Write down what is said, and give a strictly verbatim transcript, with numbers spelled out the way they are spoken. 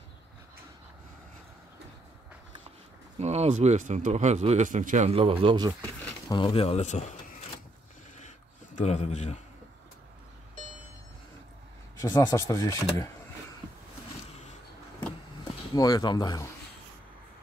No, zły jestem, trochę zły jestem, chciałem dla was dobrze, panowie, ale co? Która to godzina? szesnasta czterdzieści dwa. Moje tam dają.